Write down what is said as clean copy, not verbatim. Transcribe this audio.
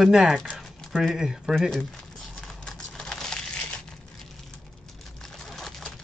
A knack for hitting.